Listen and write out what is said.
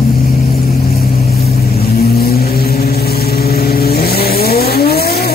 (no speech)